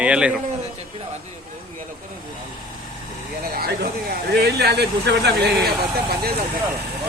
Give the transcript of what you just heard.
వేయలేరు.